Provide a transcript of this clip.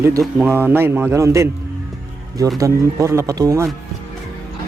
Solid oh, mga 9, mga ganon din. Jordan 4 na patungan.